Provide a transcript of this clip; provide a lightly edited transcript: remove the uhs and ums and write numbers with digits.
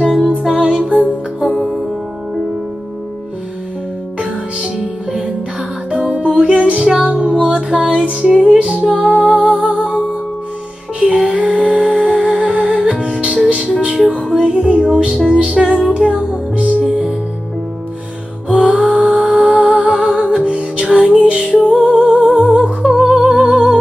站在门口，可惜连他都不愿向我抬起手。愿深深去会又深深凋谢，望穿一束。